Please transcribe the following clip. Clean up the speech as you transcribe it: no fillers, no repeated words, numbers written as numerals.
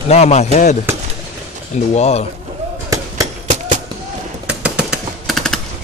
No, my head in the wall.